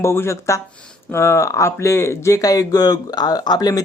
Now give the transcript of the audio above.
बघू शकता, आपले जे काही आपले.